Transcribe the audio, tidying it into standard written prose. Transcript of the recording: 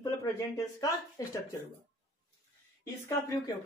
Simple present tense का structure हुआ। इसका प्रयोग क्यों?